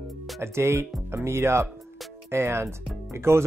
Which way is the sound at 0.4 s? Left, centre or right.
Right.